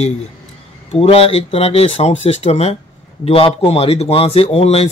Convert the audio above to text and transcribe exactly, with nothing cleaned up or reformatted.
हुई है। पूरा एक तरह के साउंड सिस्टम है जो आपको हमारी दुकान से ऑनलाइन।